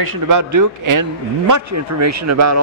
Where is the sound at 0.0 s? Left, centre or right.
Right.